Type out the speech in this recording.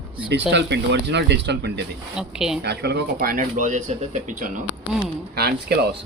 Digital print, original digital print ఇది. యాక్చువల్గా ఒక 500 బ్లౌజెస్ అయితే తెప్పించాను. హ్యాండ్స్కి ఇలా వస్తుంది.